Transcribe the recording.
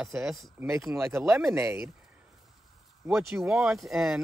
Process, making like a lemonade. What you want, and